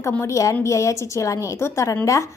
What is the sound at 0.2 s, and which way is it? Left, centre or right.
A woman's voice, left.